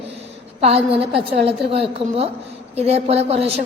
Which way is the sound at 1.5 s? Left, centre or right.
Right.